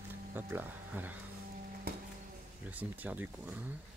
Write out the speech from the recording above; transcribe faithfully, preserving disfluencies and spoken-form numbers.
Hop là, voilà. Le cimetière du coin.